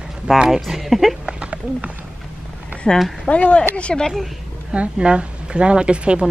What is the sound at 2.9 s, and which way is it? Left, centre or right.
Speech, centre.